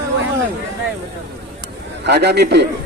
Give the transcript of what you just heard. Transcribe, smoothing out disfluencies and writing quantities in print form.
আগামীতে।